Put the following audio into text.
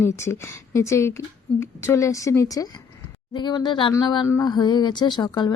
নিচে নিচে চলে আসছি নিচে। এদিকে আমাদের রান্না বান্না হয়ে গেছে সকালবেলা।